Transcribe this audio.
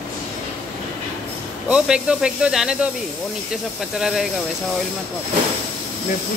ओ फेंक दो, फेंक दो, जाने दो अभी, वो नीचे सब कचरा रहेगा, वैसा ऑयल मत वापरो। मैं।